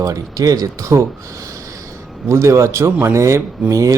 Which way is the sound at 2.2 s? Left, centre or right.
Right.